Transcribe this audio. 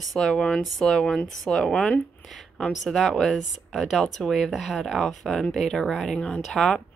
Slow one, slow one, slow one. So that was a delta wave that had alpha and beta riding on top.